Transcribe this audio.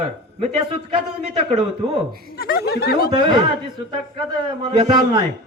मग त्या सुतकातच मी तकडं होतो. तिकडे होता व्हय? हा, ती सुतकात मला येता आलं नाही.